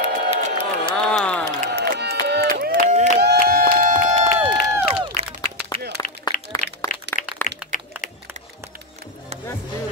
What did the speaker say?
All right.